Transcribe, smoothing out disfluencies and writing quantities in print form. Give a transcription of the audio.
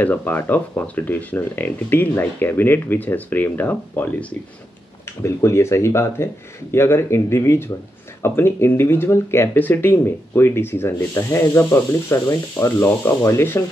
As a part of constitutional entity like cabinet which has framed a policy. बिल्कुल ये सही बात है कि अगर इंडिविजुअल अपनी इंडिविजुअल कैपेसिटी में कोई डिसीजन लेता है as a public servant और लॉ का वायलेशन।